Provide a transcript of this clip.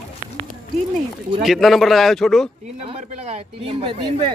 तीन नहीं है। कितना नंबर लगाए हो छोटू? 3 नंबर पे लगाए, 3 पे, 3 पे।